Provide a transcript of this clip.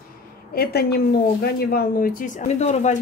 Это немного, не волнуйтесь. Помидоры возьму.